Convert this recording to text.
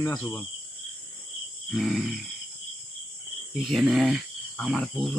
না সুবল। এখানে আমার পূর্ব।